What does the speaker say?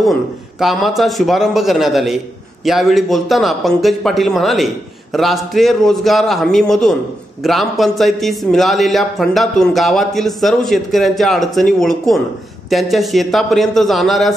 होऊन कामाचा शुभारंभ करण्यात आले. यावेळी बोलताना पंकज पाटील म्हणाले, राष्ट्रीय रोजगार हमीमधून ग्रामपंचायतीस मिळालेल्या फंडातून गावातील सर्व शेतकऱ्यांच्या अडचणी ओळखून त्यांच्या शेतापर्यंत जाणाऱ्या.